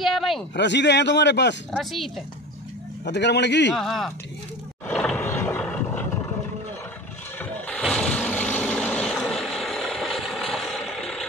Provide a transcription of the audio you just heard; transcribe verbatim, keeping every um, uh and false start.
है भाई। रसीदें हैं तुम्हारे पास? रसीद अतिक्रमण की? हाँ हाँ।